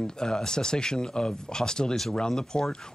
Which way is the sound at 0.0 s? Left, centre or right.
Centre.